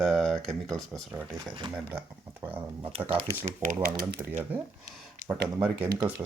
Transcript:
Chemicals preservatives எதுவுமே இல்லை. மற்ற காஃபீஸில் போடுவாங்களான்னு தெரியாது. பட் அந்த மாதிரி கெமிக்கல்ஸ்.